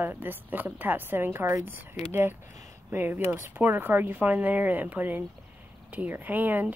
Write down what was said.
This look at the top 7 cards of your deck. You may reveal a supporter card you find there and put it into your hand.